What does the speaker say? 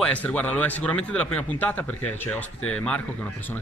Può essere, guarda, lo è sicuramente della prima puntata perché c'è ospite Marco, che è una persona